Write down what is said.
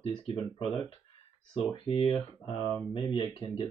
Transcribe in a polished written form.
this given product. So here, maybe I can get